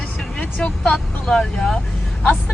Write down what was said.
Ya çok tatlılar ya. Aslında.